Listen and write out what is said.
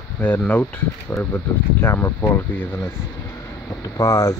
Heading out. Sorry about the camera quality isn't as up to par as